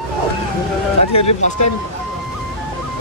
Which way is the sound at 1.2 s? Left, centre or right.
Left.